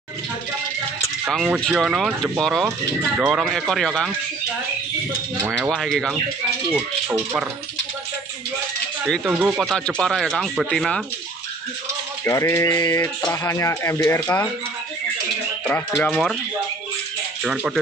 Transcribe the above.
Kang Mujiono Jeporo, dorong ekor ya Kang. Mewah iki Kang. Super. Ditunggu kota Jepara ya Kang, betina. Dari terahannya MBRK, Trah Glamour dengan kode.